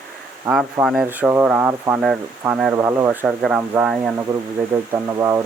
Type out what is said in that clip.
আঁর ফানের শহর, আঁর ফানের ভালোবাসার গ্রাম, যা আঁই এন গরি বুঝাইতে ফাইত্তাম ন বা।